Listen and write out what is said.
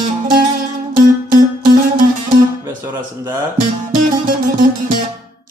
Ve sonrasında.